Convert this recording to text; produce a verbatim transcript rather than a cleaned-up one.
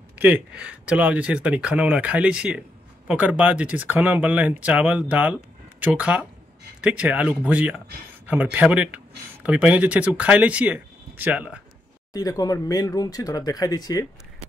के चलो आब जे छै से तनी खाना उना खाइ लै छियै। ओकर बाद जे छै से खाना बनलै हन चावल दाल चोखा, ठीक छै, आलूके भुजिया हमर फेवरेट। अभी पहिने जे छै से ओ खाइ लै छियै। चल ई देखो हमर मेन रूम छै, थोड़ा देखाइ दै छियै।